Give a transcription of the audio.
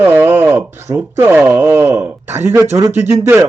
부럽다. 다리가 저렇게 긴데.